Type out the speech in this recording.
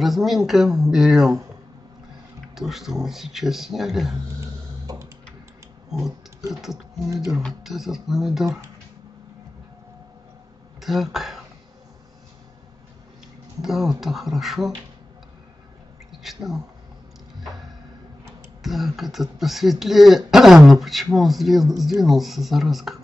Разминка. Берем то, что мы сейчас сняли. Вот этот помидор, вот этот помидор. Так. Да, вот так хорошо. Отлично. Так, этот посветлее. Но почему он сдвинулся, зараз?